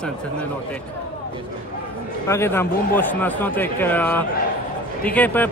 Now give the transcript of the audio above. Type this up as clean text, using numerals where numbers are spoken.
Notiek. Pagaidām bumbošanās notiek tikai pa.